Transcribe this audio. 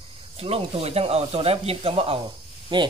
ลงตัวจังเอา ตัวใดผิดก็บ่เอา นี่